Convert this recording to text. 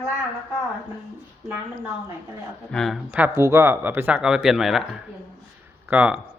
ล่างแล้วก็มันน้ำมันนองหน่อยก็เลยเอาขึ้นมา ผ้าปูก็เอาไปซักเอาไปเปลี่ยนใหม่ละ เปลี่ยน ก็